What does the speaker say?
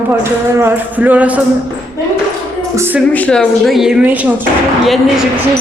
Parçalar var. Floresanı ısırmışlar burada. Yemeye çalışıyor. Yenmeye çalışıyor.